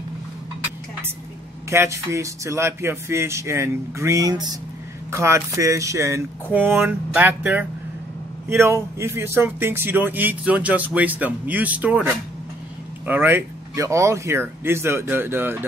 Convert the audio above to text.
Catfish, tilapia fish, and greens, codfish, and corn back there. You know, if you some things you don't eat, don't just waste them. You store them. All right, they're all here. This is the